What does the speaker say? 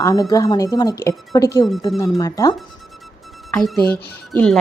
అనుగ్రహం అనేది మనకి ఎప్పటికీ ఉంటుందన్నమాట. అయితే ఈ